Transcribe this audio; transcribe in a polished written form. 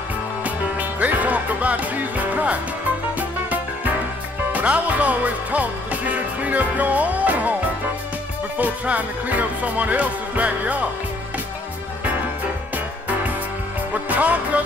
They talked about Jesus Christ. But I was always taught that you should clean up your own home before trying to clean up someone else's backyard. But talk doesn't